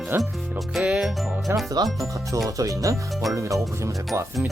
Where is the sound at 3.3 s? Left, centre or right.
Right.